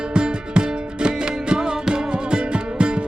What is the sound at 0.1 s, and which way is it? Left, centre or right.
Music, right.